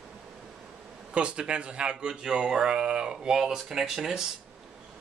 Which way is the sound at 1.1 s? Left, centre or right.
Centre.